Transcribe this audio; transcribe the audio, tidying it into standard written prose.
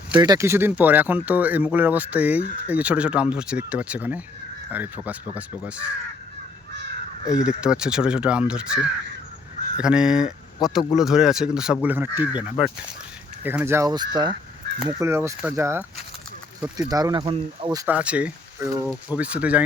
তো এটা কিছুদিন পর, এখন তো এই মুকুলের অবস্থা এই এই যে ছোটো ছোটো আম ধরছে দেখতে পাচ্ছি এখানে। আর এই focus focus focus, এই যে দেখতে পাচ্ছ ছোটো ছোটো আম ধরছে। এখানে কতগুলো ধরে আছে, কিন্তু সবগুলো এখানে টিকবে না। বাট এখানে যা অবস্থা, মুকুলের অবস্থা যা সত্যি দারুণ এখন অবস্থা আছে। তো ভবিষ্যতে জানি।